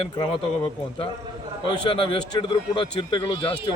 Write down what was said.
ಏನು ಕ್ರಮ ತಗೋಬೇಕು ಅಂತ. ಬಹುಶಃ ನಾವು ಎಷ್ಟು ಹಿಡಿದ್ರೂ ಕೂಡ ಚಿರತೆಗಳು ಜಾಸ್ತಿ.